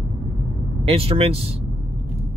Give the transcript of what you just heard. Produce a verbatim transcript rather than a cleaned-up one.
Instruments.